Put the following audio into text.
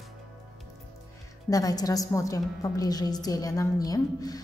Давайте рассмотрим поближе изделие на мне.